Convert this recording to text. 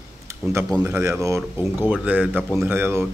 Un tapón de radiador o un cover de tapón de radiador.